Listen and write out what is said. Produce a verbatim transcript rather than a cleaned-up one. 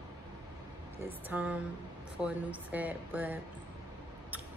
It's time for a new set, but.